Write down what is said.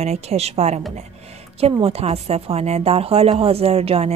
کشورمونه که متاسفانه در حال حاضر جان.